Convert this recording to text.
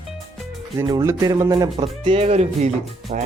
ഇതിന്റെ ഉള്ളിൽ തരുമ്പം തന്നെ പ്രത്യേക ഒരു ഫീല്.